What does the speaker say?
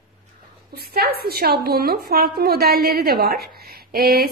Bu stencil şablonunun farklı modelleri de var.